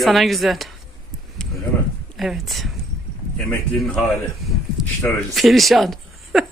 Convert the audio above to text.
Sana güzel. Öyle mi? Evet. Emeklinin hali. İşler acısı. Perişan.